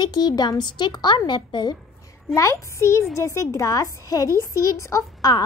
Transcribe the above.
कि ड्रमस्टिक और maple, light seeds जैसे grass, hairy seeds of.